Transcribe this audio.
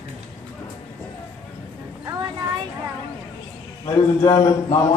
Ladies and gentlemen, 9.